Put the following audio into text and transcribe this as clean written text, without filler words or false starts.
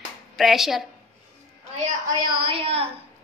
Pressure. आया आया आया।